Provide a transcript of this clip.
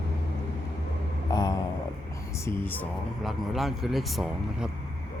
42หลักหน่วยล่างคือเลข2นะครับ